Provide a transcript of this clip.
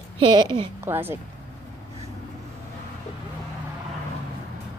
Classic.